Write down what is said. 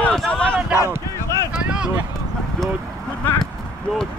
Good. Good. Good. Good.